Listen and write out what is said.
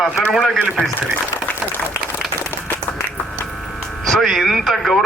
అతను కూడా గెలిపిస్తుంది. సో ఇంత గౌరవ.